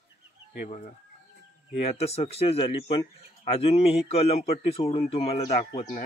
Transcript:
हे बघा, हे आता सक्सेस झाली, पण अजून मी ही कलमपट्टी सोडून तुम्हाला दाखवत नाही.